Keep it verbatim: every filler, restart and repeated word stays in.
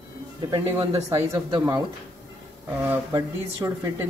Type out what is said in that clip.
depending on the size of the mouth, uh, but these should fit in.